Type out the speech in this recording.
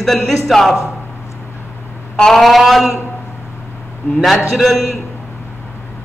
The list of all natural.